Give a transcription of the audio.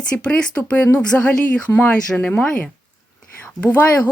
Ці приступи, ну, взагалі їх майже немає. Буває.